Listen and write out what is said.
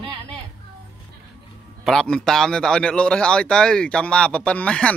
ប្រាប់មិនតាមទេ ទៅឲ្យអ្នកលក់រើសឲ្យទៅ ចង់មកប៉ុណ្ណា។